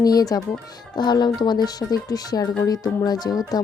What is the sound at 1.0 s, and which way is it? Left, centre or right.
Speech, left.